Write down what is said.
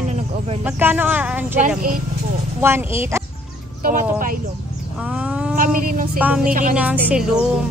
Nag-overlap. Magkano ang Angela mo? 1.8 po. 1.8. Tomato pylum. Ah, Family ng silum. Family ng silum.